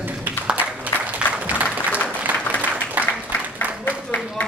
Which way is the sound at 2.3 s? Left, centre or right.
Right.